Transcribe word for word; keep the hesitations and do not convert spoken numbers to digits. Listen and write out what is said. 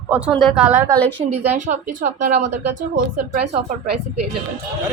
পছন্দের colour, collection, design সব কিছু আপনারা আমাদের কাছে wholesale price, offer প্রাইসে পেয়ে যাবেন।